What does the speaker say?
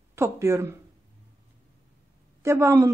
Topluyorum. Devamında.